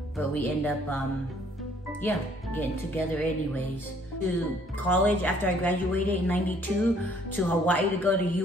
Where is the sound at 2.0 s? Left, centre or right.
Centre.